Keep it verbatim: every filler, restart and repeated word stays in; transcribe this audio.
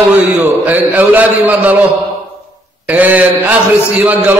Weeyo awlaad ima dhalo, akhris ima galo.